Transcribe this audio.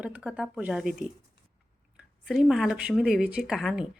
व्रतकथा पूजाविधी. श्री महालक्ष्मी देवीची कहाणी.